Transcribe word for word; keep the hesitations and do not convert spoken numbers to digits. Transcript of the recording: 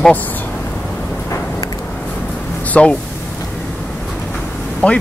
Must. So, I've